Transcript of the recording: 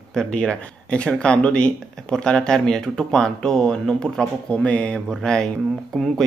per dire, e cercando di portare a termine tutto quanto, non purtroppo come vorrei. Comunque.